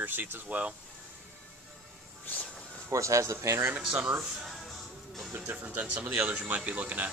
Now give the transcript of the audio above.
Seats as well. Of course, it has the panoramic sunroof. A little bit different than some of the others you might be looking at.